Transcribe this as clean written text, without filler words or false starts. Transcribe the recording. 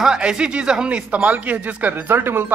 हाँ, ऐसी चीजें हमने इस्तेमाल की है जिसका रिजल्ट मिलता।